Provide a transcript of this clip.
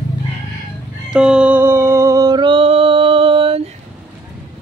Turon.